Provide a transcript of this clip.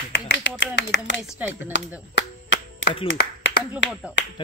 ಇದು ಫೋಟೋ ನನಗೆ ತುಂಬಾ ಇಷ್ಟ ಆಯ್ತು ನಂದು. ಟಕ್ಲು. ಟಕ್ಲು ಫೋಟೋ.